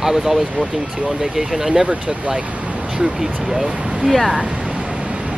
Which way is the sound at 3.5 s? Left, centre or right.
Centre.